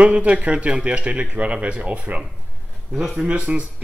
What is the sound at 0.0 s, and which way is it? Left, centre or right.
Speech, right.